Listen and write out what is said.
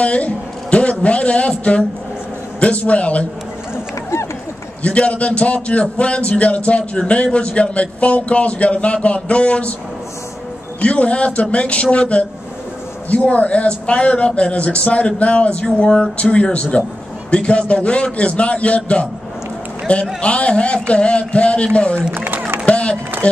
Do it right after this rally. You got to then talk to your friends, you got to talk to your neighbors, you got to make phone calls, you got to knock on doors. You have to make sure that you are as fired up and as excited now as you were 2 years ago, because the work is not yet done. And I have to have Patty Murray back in.